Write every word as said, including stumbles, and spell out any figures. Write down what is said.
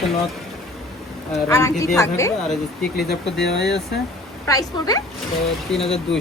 নথ আর আংটি আর আংটি থাকবে। দেওয়া থাকবে, আর এই যে টিকলি জাপটা দেওয়াই আছে। প্রাইস পড়বে তিন হাজার দুইশো।